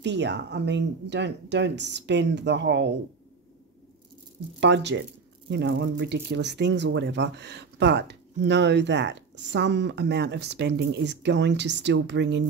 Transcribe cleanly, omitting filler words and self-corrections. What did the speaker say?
Fear. I mean, don't spend the whole budget, you know, on ridiculous things or whatever, but know that some amount of spending is going to still bring in.